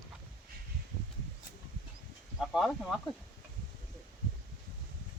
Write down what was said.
આ આવે છે, આખો.